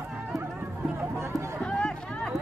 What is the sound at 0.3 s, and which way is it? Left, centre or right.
Music, centre.